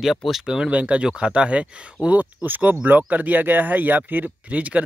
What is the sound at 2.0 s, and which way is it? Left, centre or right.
Speech, right.